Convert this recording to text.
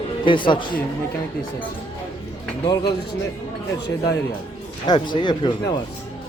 Tesisatçı. Tesisatçıyım, mekanik tesisatçıyım. Yani doğalgaz içinde her şey dair yani. Hepsi yapıyorum. Ne varsa.